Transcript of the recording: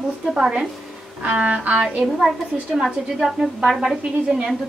বুঝতে পারেন। আর এভাবে আরেকটা সিস্টেম আছে, যদি আপনি বারবারই পিরিজে নেন, দু